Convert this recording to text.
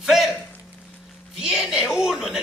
Fer, tiene uno en el